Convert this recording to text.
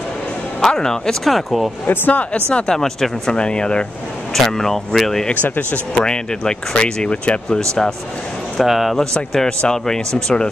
I don't know, it's kind of cool. It's not that much different from any other terminal, really, except it's just branded like crazy with JetBlue stuff. Looks like they're celebrating some sort of